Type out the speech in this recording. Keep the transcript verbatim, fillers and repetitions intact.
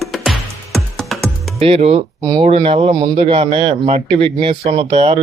వీరు మూడు నెలల ముందుగానే మట్టి విఘ్నేశ్వరులను తయారు.